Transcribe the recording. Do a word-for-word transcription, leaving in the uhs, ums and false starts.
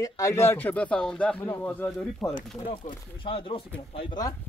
اگر که بفهمم دخل مازرا داری پاره می‌کنم. شما درست کنم. پای برا.